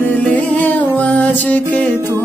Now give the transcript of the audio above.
আজকে।